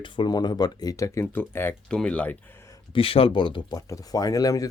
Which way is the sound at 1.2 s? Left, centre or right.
Left.